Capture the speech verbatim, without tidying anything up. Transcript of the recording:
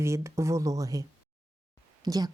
від вологи. Дякую.